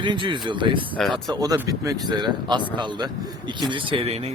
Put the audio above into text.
Birinci yüzyıldayız. Evet. Hatta o da bitmek üzere. Az kaldı. İkinci çeyreğine.